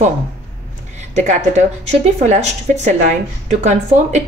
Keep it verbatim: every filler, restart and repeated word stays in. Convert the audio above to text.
Firm. The catheter should be flushed with saline to confirm it.